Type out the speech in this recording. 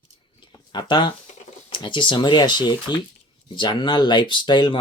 आता याची समरी अशी आहे की ज्यांना लाईफस्टाईल.